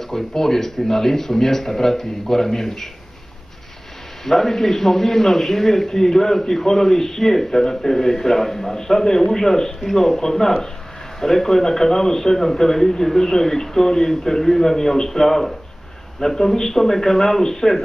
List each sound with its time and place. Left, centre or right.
0.1 s speech: centre
4.2 s speech: centre